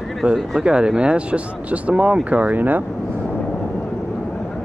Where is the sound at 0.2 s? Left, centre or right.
Centre.